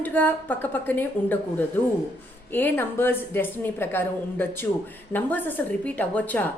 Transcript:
గా పక్క పక్కనే ఉండకూడదు. ఏ నంబర్స్ డెస్టినీ ప్రకారం ఉండొచ్చు, నంబర్స్ అసలు రిపీట్ అవ్వచ్చా?